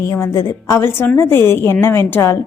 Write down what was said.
வந்தது. அவள் சொன்னது என்னவென்றால்,